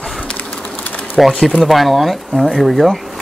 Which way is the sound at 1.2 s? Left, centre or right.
Centre.